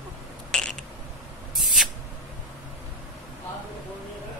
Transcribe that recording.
(no speech)